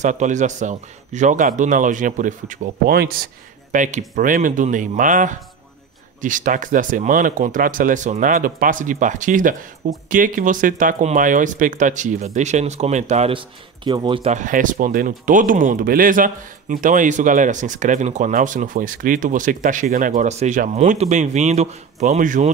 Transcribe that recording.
Atualização? Jogador na lojinha por eFootball Points, Pack Premium do Neymar, destaques da semana, contrato selecionado, passe de partida. O que que você tá com maior expectativa? Deixa aí nos comentários que eu vou estar respondendo todo mundo, beleza? Então é isso, galera. Se inscreve no canal se não for inscrito. Você que está chegando agora, seja muito bem-vindo. Vamos junto.